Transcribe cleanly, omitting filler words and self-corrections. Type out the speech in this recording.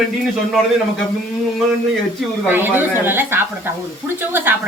வண்டின்னு சொன்ன உடனே நமக்கு அப்படி எச்சி ஊறுது. நான் எதுவும் சொல்லல, சாப்பிடட்டும். அவங்களுக்கு பிடிச்சவங்க சாப்பிட.